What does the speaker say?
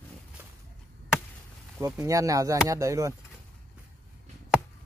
Cuốc nhát nào ra nhát đấy luôn.